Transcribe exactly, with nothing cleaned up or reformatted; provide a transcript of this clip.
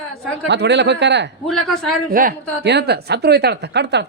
ಮತ್ತೆ ಹೊಡಿಲಕ್ಕೆ ಹೋಗ್ತಾರ. ಊರ್ಲಕ್ಕ ಸಾವಿರ. ಈಗ ಏನತ್ತ ಸತ್ರು ಹೋಯ್ತಾಳತ್ತ ಕಟ್ತಾಳ.